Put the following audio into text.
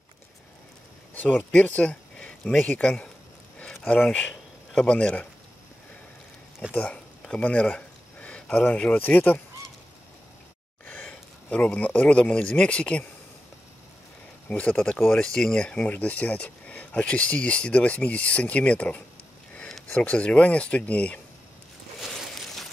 Сорт перца Mexican Orange Habanero. Это хабанеро оранжевого цвета. Родом он из Мексики. Высота такого растения может достигать от 60 до 80 сантиметров. Срок созревания 100 дней.